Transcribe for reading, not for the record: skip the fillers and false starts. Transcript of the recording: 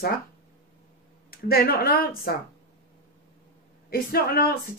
They're not an answer. It's not an answer.